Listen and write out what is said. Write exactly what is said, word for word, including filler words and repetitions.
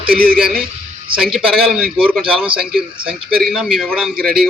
తెలియదు కానీ సంఖ్య పెరగాలని నేను కోరుకున్నాను. చాలా మంది సంఖ్య సంఖ్య పెరిగినా మేము ఇవ్వడానికి రెడీగా.